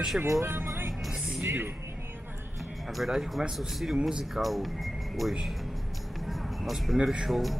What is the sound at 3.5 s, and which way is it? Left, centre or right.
Speech, centre.